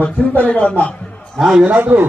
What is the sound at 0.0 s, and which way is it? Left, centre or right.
Speech, left.